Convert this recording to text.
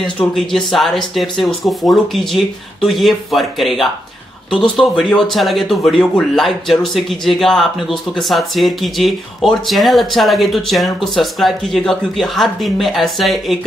Install कीजिए, सारे steps है उसको फॉलो कीजिए तो ये वर्क करेगा। तो दोस्तों वीडियो अच्छा लगे तो वीडियो को लाइक जरूर से कीजिएगा, अपने दोस्तों के साथ शेयर कीजिए और चैनल अच्छा लगे तो चैनल को सब्सक्राइब कीजिएगा, क्योंकि हर दिन मैं ऐसा एक